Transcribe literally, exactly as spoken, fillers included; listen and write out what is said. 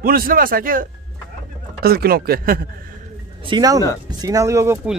Bunisi nimasi aka? Qizil knopka. Signalmi? Signali yo'q qo'yilgan.